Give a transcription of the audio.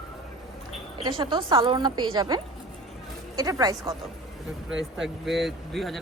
এটার সাথেও সালোয়ার পেয়ে যাবেন। এটার প্রাইস কত? এটার প্রাইস থাকবে 2000।